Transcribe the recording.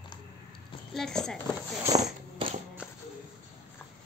Let's start with this.